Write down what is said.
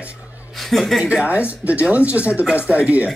You guys, the Dillons just had the best idea.